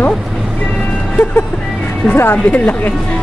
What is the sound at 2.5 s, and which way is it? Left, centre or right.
Speech, left.